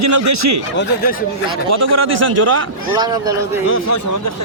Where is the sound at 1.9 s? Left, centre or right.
Right.